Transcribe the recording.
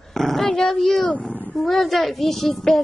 I love you. Love that fishy.